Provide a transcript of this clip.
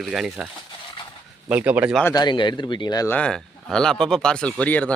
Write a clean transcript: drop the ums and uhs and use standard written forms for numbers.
இருக்கு அனிசா பல்காக போட்டாச்சு. வாழைத்தார் எங்கே எடுத்துகிட்டு போயிட்டீங்களா எல்லாம்? அதெல்லாம் அப்பப்போ பார்சல் கொரியர் தான்.